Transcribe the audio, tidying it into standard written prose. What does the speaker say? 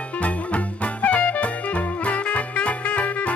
(no speech)